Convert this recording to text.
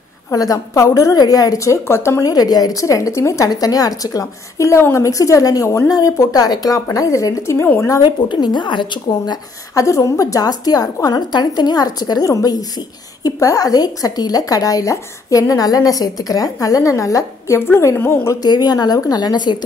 அவ்வளோதான், பவுடரும் ரெடி ஆகிடுச்சு, கொத்தமல்லியும் ரெடி ஆகிடுச்சு. ரெண்டுத்தையுமே தனித்தனியாக அரைச்சிக்கலாம். இல்லை உங்கள் மிக்ஸி ஜாரில் நீங்கள் ஒன்றாவே போட்டு அரைக்கலாம் அப்படின்னா இது ரெண்டுத்தையுமே ஒன்றாவே போட்டு நீங்கள் அரைச்சிக்கோங்க. அது ரொம்ப ஜாஸ்தியாக இருக்கும், அதனால் தனித்தனியாக அரைச்சிக்கிறது ரொம்ப ஈஸி. இப்போ அதே சட்டியில் கடாயில் எண்ணெய் நல்லெண்ணெய் சேர்த்துக்கிறேன். நல்லெண்ணெய் நல்லா எவ்வளோ வேணுமோ உங்களுக்கு தேவையான அளவுக்கு நல்லெண்ணெய் சேர்த்து.